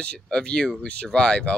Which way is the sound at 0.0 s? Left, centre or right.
Centre.